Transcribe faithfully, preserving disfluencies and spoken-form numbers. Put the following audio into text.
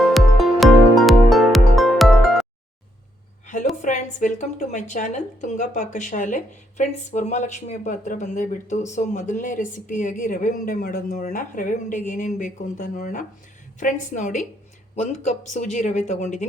Hello friends, welcome to my channel Tunga Pakashale. Friends, Varamahalakshmi ಹಬ್ಬ ಹತ್ರ ಬಂದೇ ಬಿಡ್ತು. ಸೊ ಮೊದಲನೇ ರೆಸಿಪಿಯಾಗಿ ರವೆ ಉಂಡೆ ಮಾಡೋದು ನೋಡೋಣ. ರವೆ ಉಂಡೆಗೆ ಏನೇನು ಬೇಕು ಅಂತ ನೋಡೋಣ. ಫ್ರೆಂಡ್ಸ್ ನೋಡಿ, ಒಂದು ಕಪ್ ಸೂಜಿ ರವೆ ತೊಗೊಂಡಿದ್ದೀನಿ.